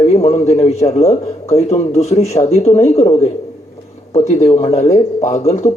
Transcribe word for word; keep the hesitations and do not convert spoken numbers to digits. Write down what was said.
म्हणून तिने विचारलं, "कहीं तुम दूसरी शादी तो नहीं करोगे?" पतिदेव म्हणाले, "पागल, तू.